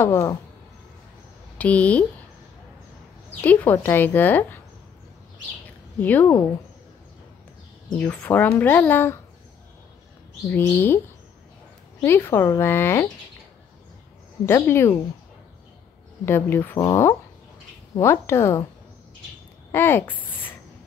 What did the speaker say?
Flower. T, T for tiger. U, U for umbrella. V, V for van. W, W for water. X.